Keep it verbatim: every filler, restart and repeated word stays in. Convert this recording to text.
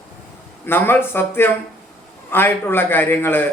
നമ്മൾ സത്യം ആയിട്ടുള്ള കാര്യങ്ങൾ.